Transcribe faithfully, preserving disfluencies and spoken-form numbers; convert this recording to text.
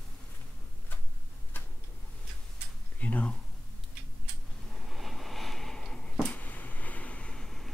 You know.